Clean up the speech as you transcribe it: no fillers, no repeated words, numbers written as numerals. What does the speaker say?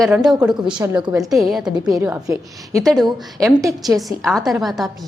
రెండవ కొడుకు విషయంలోకి వెళ్తే అతడి పేరు అవ్యయ్. ఇతడు ఎంటెక్ చేసి ఆ తర్వాత